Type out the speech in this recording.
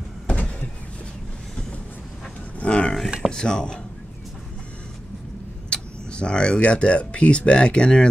Alright, so sorry, we got that piece back in there.